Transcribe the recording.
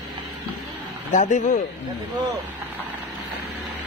Hati-hati, Bu. Hati, Bu.